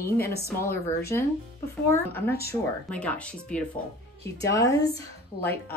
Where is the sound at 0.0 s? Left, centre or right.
Left.